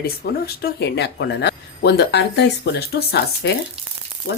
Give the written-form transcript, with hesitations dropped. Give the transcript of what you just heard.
2 spoon ಅಷ್ಟು ಎಣ್ಣೆ ಹಾಕ್ಕೊಳ್ಳೋಣ. ಒಂದು ಅರ್ಧ ಸ್ಪೂನಷ್ಟು ಸಾಸಿವೆ.